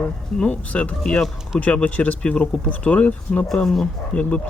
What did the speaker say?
Ну, все-таки я б хоча б через півроку повторив, напевно, якби.